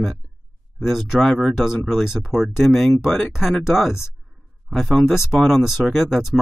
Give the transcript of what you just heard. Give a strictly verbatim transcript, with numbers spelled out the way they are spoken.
It. This driver doesn't really support dimming, but it kinda does. I found this spot on the circuit that's marked.